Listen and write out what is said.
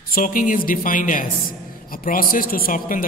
Soaking is defined as a process to soften the